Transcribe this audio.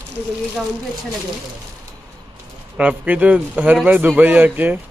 देखो, ये गाउन भी अच्छा लग रहा है। आपकी तो हर बार दुबई आके।